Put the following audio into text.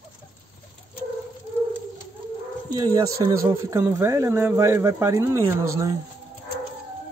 E aí as fêmeas vão ficando velhas, né? Vai parindo menos, né?